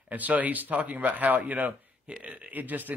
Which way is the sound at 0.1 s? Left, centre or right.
Right.